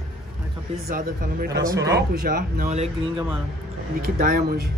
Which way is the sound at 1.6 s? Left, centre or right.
Centre.